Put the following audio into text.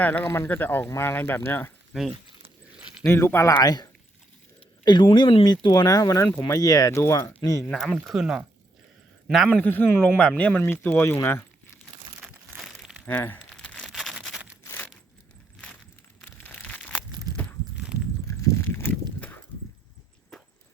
แล้วก็มันก็จะออกมาอะไรแบบเนี้ย นี่ นี่รูปอะไร ไอ้รูนี่มันมีตัวนะวันนั้นผมมาแย่ดูอ่ะนี่น้ำมันขึ้นอ่ะ น้ำมันขึ้นขึ้นลงแบบเนี้ยมันมีตัวอยู่นะ